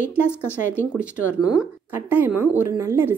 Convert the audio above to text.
Weight loss கஷாயத்தையும் குடிச்சிட்டு வரணும். கட்டாயமாக ஒரு நல்ல